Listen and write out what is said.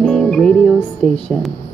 Radio station.